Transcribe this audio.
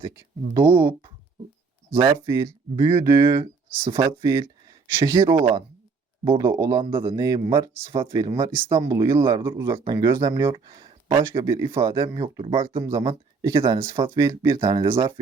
Doğup zarf fiil, büyüdüğü sıfat fiil, şehir olan, burada olanda da neyim var? Sıfat fiilim var. İstanbul'u yıllardır uzaktan gözlemliyor. Başka bir ifadem yoktur. Baktığım zaman iki tane sıfat fiil, bir tane de zarf fiil.